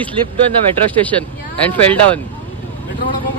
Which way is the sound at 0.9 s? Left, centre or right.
Centre.